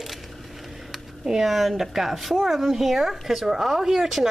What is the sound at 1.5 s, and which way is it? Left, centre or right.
Speech, centre.